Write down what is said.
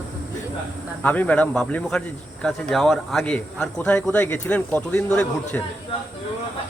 আমি ম্যাডাম বাবলি মুখার্জির কাছে যাওয়ার আগে আর কোথায় কোথায় গেছিলেন, কতদিন ধরে ঘুরছেন?